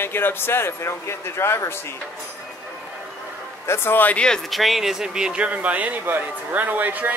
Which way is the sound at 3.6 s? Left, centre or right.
Left.